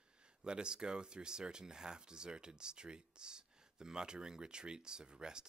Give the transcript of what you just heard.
Let us go through certain half-deserted streets, the muttering retreats of